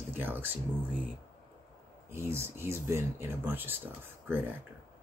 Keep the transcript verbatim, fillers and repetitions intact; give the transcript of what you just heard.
The Galaxy movie. He's he's been in a bunch of stuff. Great actor.